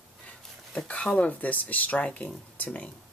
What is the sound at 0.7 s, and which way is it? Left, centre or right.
Speech, left.